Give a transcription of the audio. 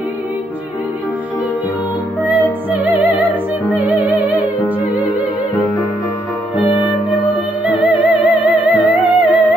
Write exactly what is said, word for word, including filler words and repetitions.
Il mio pensier si finge, né più.